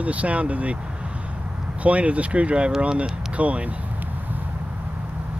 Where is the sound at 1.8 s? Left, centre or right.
Centre.